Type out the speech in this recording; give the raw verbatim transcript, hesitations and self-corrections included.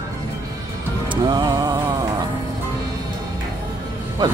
Ah.